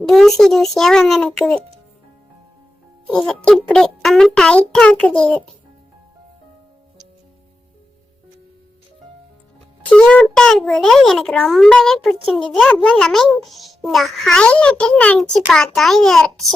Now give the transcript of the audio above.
தூசி தூசியாக வந்து நிற்குது. இது இப்படி நம்ம டைட்டாக்குது. இது கியூட்டா இருக்குது. எனக்கு ரொம்பவே பிடிச்சிருந்தது. அதுவும் இல்லாமல் இந்த ஹைலைட்டர் நினச்சி பார்த்தா இது.